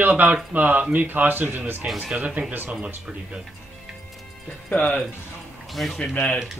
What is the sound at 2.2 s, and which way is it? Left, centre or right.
Speech, centre.